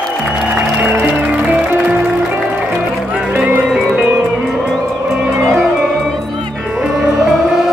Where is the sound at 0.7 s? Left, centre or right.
Right.